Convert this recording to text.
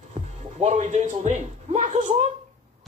What do we do till then? Marcus what?